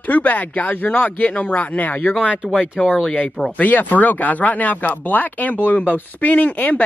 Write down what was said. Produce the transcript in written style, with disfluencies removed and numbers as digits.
Too bad, guys, you're not getting them right now. You're going to have to wait till early April. But yeah, for real, guys, right now I've got black and blue in both spinning and